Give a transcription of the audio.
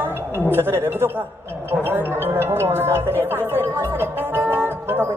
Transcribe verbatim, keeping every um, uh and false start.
เชิญเสด็จเลยพระเจ้าค่ะ ดูแลพระวร เสด็จ ฝากเสด็จพ่อเสด็จแม่ด้วยนะ ไม่ต้องไป